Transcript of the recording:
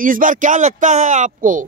इस बार क्या लगता है आपको?